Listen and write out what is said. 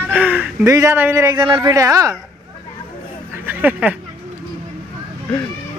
दुईजना मिलेर एकजनाले पिट्या हो।